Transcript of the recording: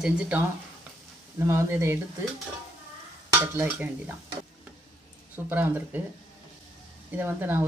செஞ்சிட்டோம். நம்ம வந்து இதை எடுத்து தட்டில் வைக்க வேண்டியதான். சூப்பராக வந்திருக்கு. இதை வந்து நான்.